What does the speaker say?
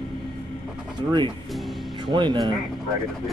329.